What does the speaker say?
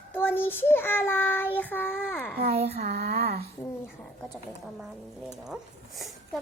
ตัวนี้ชื่ออะไรค่ะ ใช่ค่ะ นี่ค่ะ ก็จะเป็นประมาณนี้เลยเนาะ